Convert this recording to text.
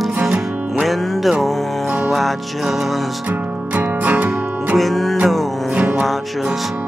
Window watchers, window watchers.